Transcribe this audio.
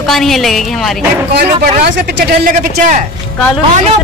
दुकान ही लगेगी हमारी। कालू पड़ रहा है उसके पीछे, ठेले के पीछे। कालू।